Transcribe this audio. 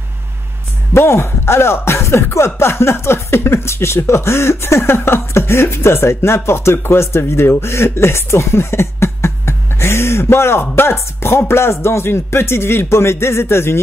Bon, alors, de quoi parle notre film du jour? Putain, ça va être n'importe quoi cette vidéo. Laisse tomber. Bon alors, Bats prend place dans une petite ville paumée des États-Unis.